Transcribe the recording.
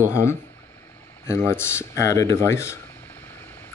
Home, and let's add a device.